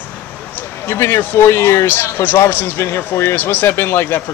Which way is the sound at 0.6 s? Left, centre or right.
Left.